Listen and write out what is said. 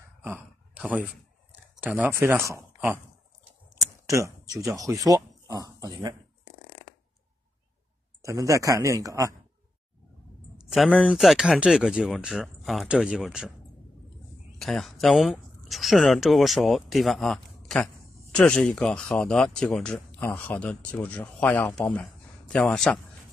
啊，它会长得非常好啊，这就叫回缩啊，老铁们。咱们再看另一个啊，咱们再看这个结果枝啊，这个结果枝，看一下，在我们顺着这个手地方啊，看，这是一个好的结果枝啊，好的结果枝，花芽饱满，再往上。